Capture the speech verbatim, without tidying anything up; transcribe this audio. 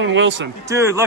Wilson. Dude, look.